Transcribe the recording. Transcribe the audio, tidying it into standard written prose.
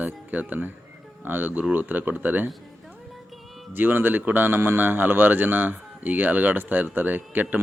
ಕೇಳ್ತಾನೆ. ಆಗ ಗುರುಗಳು ಉತ್ತರ ಕೊಡ್ತಾರೆ, ಜೀವನದಲ್ಲಿ ಕೂಡ ನಮ್ಮನ್ನು ಹಲವಾರು ಜನ ಹೀಗೆ ಅಲುಗಾಡಿಸ್ತಾ ಇರ್ತಾರೆ. ಕೆಟ್ಟ.